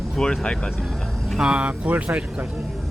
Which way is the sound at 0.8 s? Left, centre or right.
Centre.